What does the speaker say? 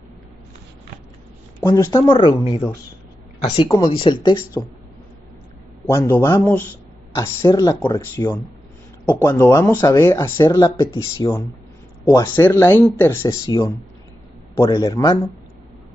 Cuando estamos reunidos, así como dice el texto, cuando vamos a hacer la corrección, o cuando vamos a hacer la petición, o hacer la intercesión por el hermano,